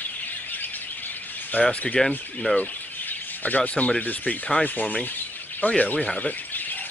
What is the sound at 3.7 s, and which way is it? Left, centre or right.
Speech, left.